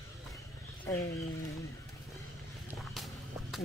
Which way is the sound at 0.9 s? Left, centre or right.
Centre.